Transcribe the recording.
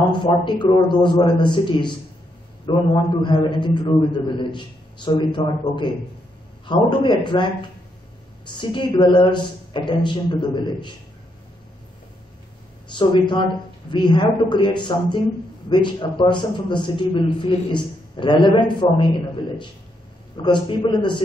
Around 40 crore, those who are in the cities don't want to have anything to do with the village. So we thought, okay, how do we attract city dwellers' attention to the village? So we thought we have to create something which a person from the city will feel is relevant for me in a village. Because people in the